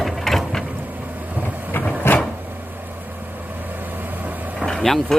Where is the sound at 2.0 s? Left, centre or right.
Left.